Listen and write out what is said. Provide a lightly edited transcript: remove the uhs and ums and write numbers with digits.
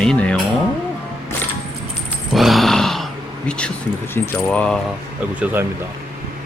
아니네요. 와, 미쳤습니다, 진짜. 와, 아이고, 죄송합니다.